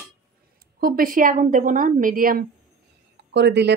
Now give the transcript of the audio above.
খুব বেশি আগুন দেব না, মিডিয়াম করে দিলে।